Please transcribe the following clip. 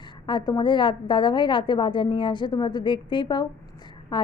আর তোমাদের দাদাভাই রাতে বাজার নিয়ে আসে, তোমরা তো দেখতেই পাও। আর।